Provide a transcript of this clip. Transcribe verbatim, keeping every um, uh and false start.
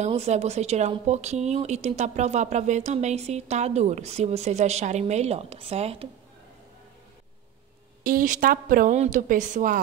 É você tirar um pouquinho e tentar provar pra ver também se tá duro, se vocês acharem melhor, tá certo? E está pronto, pessoal.